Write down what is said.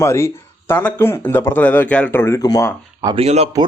மாதிரி தனக்கும் இந்த படத்தில் ஏதாவது கேரக்டர் இருக்குமா அப்படிங்கிறலாம்.